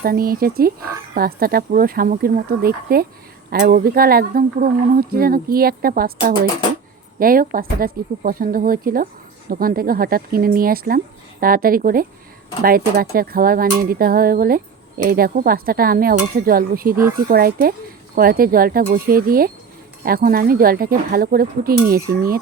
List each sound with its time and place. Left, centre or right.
0.0 s speech: right